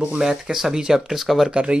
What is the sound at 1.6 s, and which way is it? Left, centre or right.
Speech, right.